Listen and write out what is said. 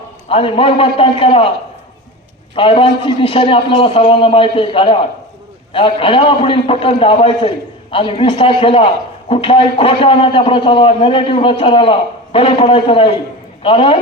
आणि मग मतदान करा. साहेबांची दिशेने आपल्याला सर्वांना माहिती आहे, घड्याळ, या घड्याळापुढील बटन दाबायचंय आणि 20 तारखेला कुठल्याही खोट्या नाट्या प्रचाराला, नेरेटिव्ह प्रचाराला बळी पडायचं नाही, कारण.